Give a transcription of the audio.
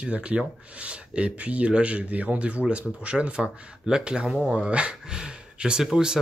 D'un client. Et puis là, j'ai des rendez-vous la semaine prochaine. Enfin, là, clairement, je sais pas où ça